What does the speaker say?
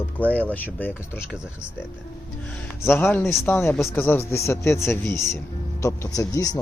Обклеїла, щоб якось трошки захистити. Загальний стан, я би сказав, з 10 це 8. Тобто це дійсно.